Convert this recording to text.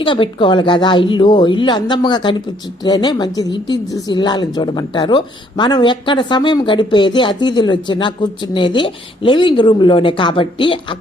పెట్టుకోవాలి కదా ఇల్లు అందంగా కనిపించుంటేనే మంచిది. ఇంటిని చూసి ఇల్లాలని చూడమంటారు. మనం ఎక్కడ సమయం గడిపేది, అతిథులు వచ్చినా కూర్చునేది లివింగ్ రూమ్లోనే కాబట్టి.